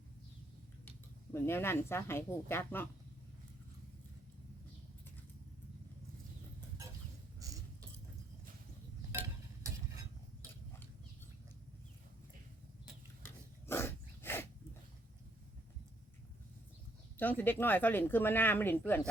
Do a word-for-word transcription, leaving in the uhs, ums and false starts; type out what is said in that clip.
เหมือนแนวนั้นซะให้ฮู้จักเนาะ ช่วงที่เด็กน้อยเขาเล่นขึ้นมาหน้ามาเล่นเปื้อน.